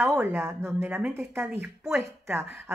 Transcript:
Ola donde la mente está dispuesta a